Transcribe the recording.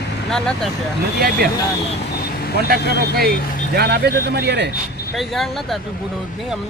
ના, નતા આપ્યા. નથી આપ્યા? ના. કોન્ટ્રાક્ટરો કઈ ધ્યાન આપે છે તમારી યારે? કઈ જાણ નતા આપી બુડોની અમને.